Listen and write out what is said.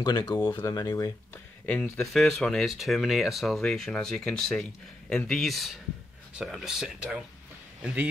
I'm going to go over them anyway. And the first one is Terminator Salvation, as you can see. And these, sorry, I'm just sitting down. And these